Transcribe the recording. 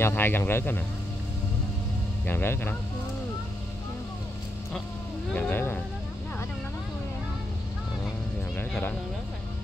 Nhau thai gần rớt rồi nè. Gần rớt rồi đó. Gần rớt rồi. Nó ở trong đó nó chui ra không? Gần rớt rồi đó.